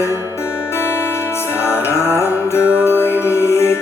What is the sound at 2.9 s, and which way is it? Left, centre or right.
Music, left.